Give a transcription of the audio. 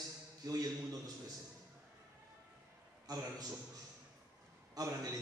Que hoy el mundo nos presenta. Abran los ojos, abran el